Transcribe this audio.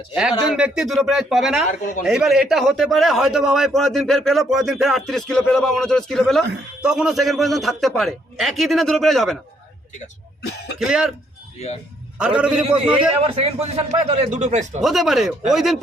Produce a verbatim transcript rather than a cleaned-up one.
একজন ব্যক্তি দুটো প্রাইজ পাবে না। এইবার এটা হতে পারে হয়তো বাবাই পরের দিন ফের পেলো, পরের দিন ফের আটত্রিশ কিলো পেলো বা উনচল্লিশ কিলো পেলো, তখনও সেকেন্ড পজিশন থাকতে পারে। একই দিনে দুটো প্রাইজ হবে না। ঠিক আছে। ক্লিয়ার? আর কারো কিছু প্রশ্ন আছে? আবার সেকেন্ড পজিশন পায়, তাহলে দুটো প্রাইজ পাবে। হতে পারে ওই দিন।